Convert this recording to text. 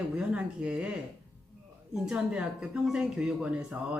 우연한 기회에 인천대학교 평생교육원에서